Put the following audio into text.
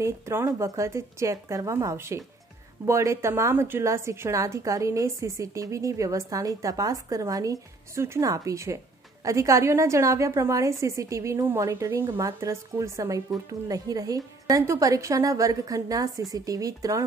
3 વખત ચેક કરવામાં આવશે. બોર્ડે તમામ જિલ્લા શિક્ષણાધિકારીને સીસીટીવીની વ્યવસ્થાની તપાસ કરવાની સૂચના આપી છે. અધિકારીઓના જણાવ્યા પ્રમાણે સીસીટીવીનું મોનિટરિંગ માત્ર સ્કૂલ સમય પૂરતું નહીં રહે, પરંતુ પરીક્ષાના વર્ગખંડના સીસીટીવી 3